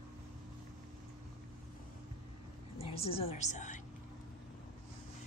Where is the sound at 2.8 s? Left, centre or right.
Centre.